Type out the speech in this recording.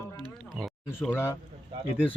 सोहळा येथे.